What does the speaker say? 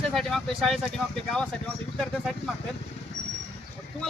कशासाठी मागतोय? शाळेसाठी मागतोय, गावासाठी मागतोय, विद्यार्थ्यांसाठीच मागतोय. मग तुम्हाला.